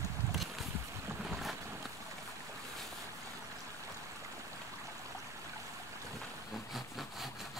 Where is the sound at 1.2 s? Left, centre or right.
Centre.